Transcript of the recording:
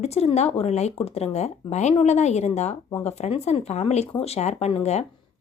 பிடிச்சிருந்தா ஒரு லைக் கொடுத்துருங்க. பயனுள்ளதாக இருந்தால் உங்கள் ஃப்ரெண்ட்ஸ் அண்ட் ஃபேமிலிக்கும் ஷேர் பண்ணுங்கள்.